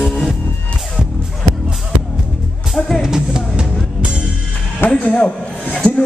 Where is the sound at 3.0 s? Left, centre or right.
Centre.